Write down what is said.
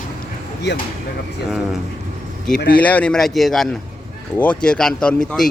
เยี่ยมนะครับเสี่ย กี่ปีแล้วนี่ไม่ได้เจอกัน โอ้เจอกันตอน meeting.